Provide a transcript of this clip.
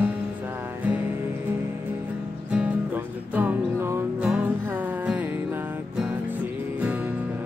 ใจ ก่อนจะต้องนอนร้องไห้มากกว่าที่เค